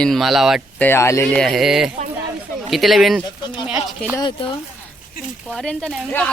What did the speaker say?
मला वाटतंय आलेली आहे. कितीला बिन? मॅच खेळत होतो, फॉरेन तर नाही.